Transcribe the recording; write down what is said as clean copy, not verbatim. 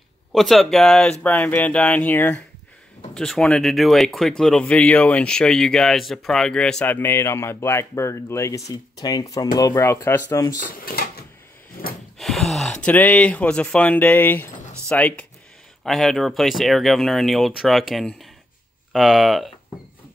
What's up, guys? Brian Van Dyne here. Just wanted to do a quick little video and show you guys the progress I've made on my Blackbird Legacy tank from Lowbrow Customs. Today was a fun day. Psych. I had to replace the air governor in the old truck, and